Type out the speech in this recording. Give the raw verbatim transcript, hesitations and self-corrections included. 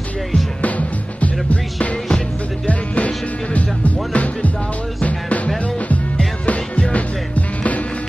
In appreciation for the dedication given to one hundred dollars and a medal, Anthony Cureton.